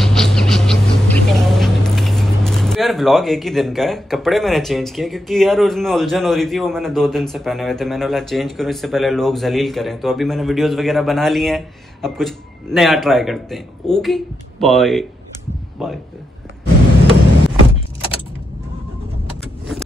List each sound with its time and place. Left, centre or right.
0.0 s a man's voice: centre